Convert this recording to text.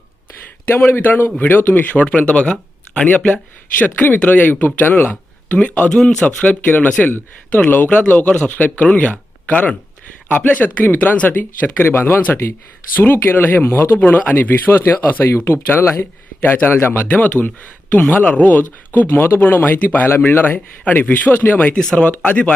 त्यामुळे मित्रांनो, व्हिडिओ तुम्ही शेवटपर्यंत बघा आणि आपल्या शेतकरी मित्र या यूट्यूब चॅनलला तुम्ही अजून सबस्क्राईब केलं नसेल तर लवकरात लवकर सबस्क्राईब करून घ्या, कारण आपल्या शेतकरी मित्रांसाठी, शेतकरी बांधवांसाठी सुरू केलेलं हे महत्त्वपूर्ण आणि विश्वसनीय असं यूट्यूब चॅनल आहे. या चॅनलच्या माध्यमातून तुम्हाला रोज खूप महत्त्वपूर्ण माहिती पाहायला मिळणार आहे आणि विश्वसनीय माहिती सर्वात आधी पाहायला.